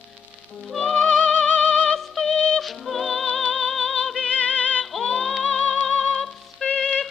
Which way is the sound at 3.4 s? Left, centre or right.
Left.